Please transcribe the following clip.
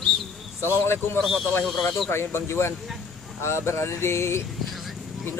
Assalamualaikum warahmatullahi wabarakatuh. Kali ini Bang Jiwan berada di